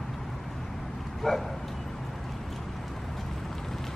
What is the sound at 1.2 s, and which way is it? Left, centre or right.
Speech, centre.